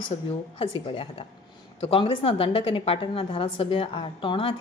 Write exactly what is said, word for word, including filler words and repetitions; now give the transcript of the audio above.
સભ્યો હસી પડ્યા હતા. તો કોંગ્રેસના દંડક અને પાટણના ધારાસભ્ય આ ટોણાથી.